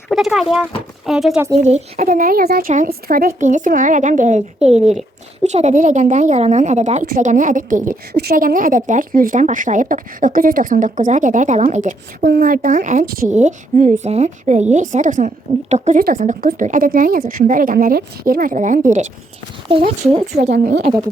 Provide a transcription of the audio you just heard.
Buradakı qaydaya göz gəzdiririk. Ədədləri yazarkən istifadə etdiyiniz simvola rəqəm deyilir. 3 ədədi rəqəmdən yaranan ədədə 3 rəqəmli ədəd deyilir. 3 rəqəmli ədədlər 100-dən başlayıb 999-a qədər davam edir. Bunlardan ən kiçiyi 100-dən, böyüyü isə 999-dur. Ədədlərin yazılışında rəqəmləri yeri mərtəbələndirir. Belə ki, 3 rəqəmli ədədi.